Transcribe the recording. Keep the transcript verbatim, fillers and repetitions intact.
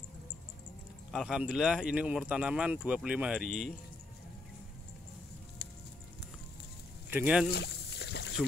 Alhamdulillah ini umur tanaman dua puluh lima hari. Dengan